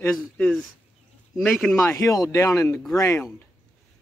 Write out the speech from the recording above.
is making my hill down in the ground.